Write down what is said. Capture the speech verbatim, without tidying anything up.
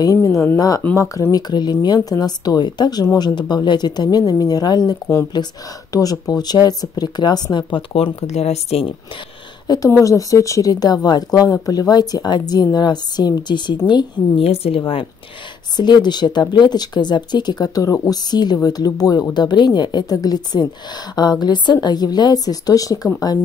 Именно на макро-микроэлементы настои. Также можно добавлять витаминно-минеральный комплекс. Тоже получается прекрасная подкормка для растений. Это можно все чередовать. Главное, поливайте один раз в семь-десять дней, не заливаем. Следующая таблеточка из аптеки, которая усиливает любое удобрение, это глицин. Глицин является источником аминокислот.